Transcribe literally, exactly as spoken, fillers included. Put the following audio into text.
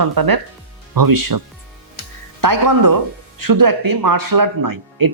সন্তানের ভবিষ্যৎ। তাইকোয়ান্দো শুধু একটি মার্শাল আর্ট নয়।